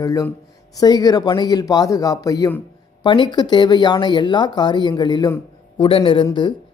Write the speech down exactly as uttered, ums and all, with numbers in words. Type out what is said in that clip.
செய்கிற பணியில் பாதுகாப்பையும் பணிக்கு தேவையான எல்லா காரியங்களிலும் உடனிருந்து.